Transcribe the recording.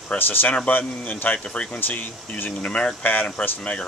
Press the center button and type the frequency using the numeric pad and press the megahertz.